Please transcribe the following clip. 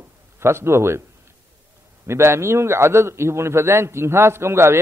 ފަސް ދުވަހުއެވެ. މިބައިމީހުންގެ ޢަދަދު އިހު ބުނި ފަދައިން 3000 ކަމުގައި.